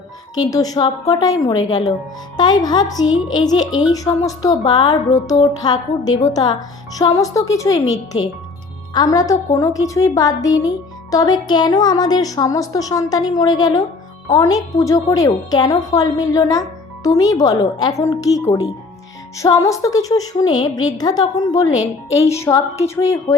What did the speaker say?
কিন্তু সবকটাই মরে গেল। তাই ভাবছি এই যে এই সমস্ত বার, ব্রত, ঠাকুর, দেবতা সমস্ত কিছুই মিথ্যে। আমরা তো কোনো কিছুই বাদ দিইনি, তবে কেন আমাদের সমস্ত সন্তানই মরে গেল? অনেক পুজো করেও কেন ফল মিলল না? তুমিই বলো এখন কি করি? সমস্ত কিছু শুনে বৃদ্ধা তখন বললেন, এই সব কিছুই হয়ে।